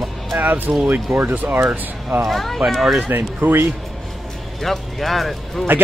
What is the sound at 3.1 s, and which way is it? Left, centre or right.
Speech, right.